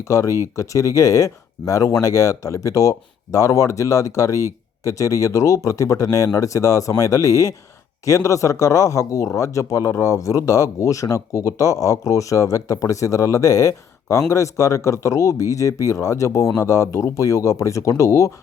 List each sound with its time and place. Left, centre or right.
0.1 s speech: left